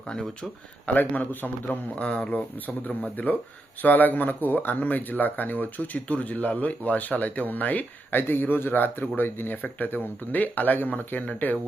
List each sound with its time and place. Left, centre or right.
0.9 s speech: left
2.0 s speech: left
2.6 s speech: left
8.1 s speech: left